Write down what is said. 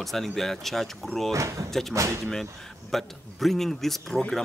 Concerning their church growth, church management, but bringing this program.